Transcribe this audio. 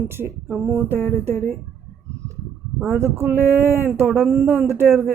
அம்மு தேடி தேடி அதுக்குள்ளே தொடர்ந்து வந்துட்டே இருக்கு.